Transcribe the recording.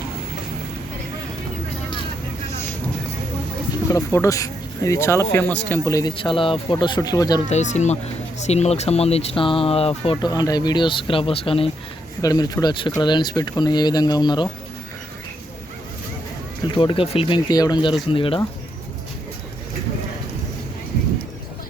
ఇక్కడ ఫొటోస్, ఇది చాలా ఫేమస్ టెంపుల్. ఇది చాలా ఫోటో షూట్లు కూడా జరుగుతాయి. సినిమాలకు సంబంధించిన ఫోటో అంటే వీడియోస్ గ్రాఫర్స్ కానీ ఇక్కడ మీరు చూడొచ్చు. ఇక్కడ లైన్స్ పెట్టుకుని ఏ విధంగా ఉన్నారో టోటల్గా ఫిల్మింగ్ తీయడం జరుగుతుంది ఇక్కడ.